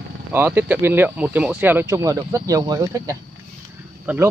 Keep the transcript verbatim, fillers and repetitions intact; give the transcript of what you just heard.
Đó, tiết kiệm nhiên liệu, một cái mẫu xe nói chung là được rất nhiều người yêu thích này. Phần lốp.